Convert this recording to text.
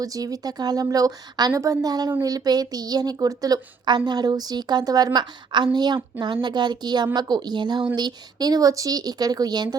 జీవితకాలంలో అనుబంధాలను నిలిపే తీయని గుర్తులు అన్నాడు శ్రీకాంత్ వర్మ. అన్నయ్య, నాన్నగారికి అమ్మకు ఎలా ఉంది? నేను వచ్చి ఇక్కడకు ఎంత